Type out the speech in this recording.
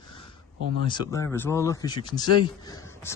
All nice up there as well, look, as you can see.